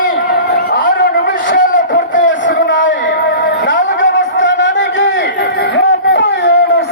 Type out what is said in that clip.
6 నిమిషాలు పూర్తి చేసుకున్నాయి. నాలుగవ స్థానానికి 37.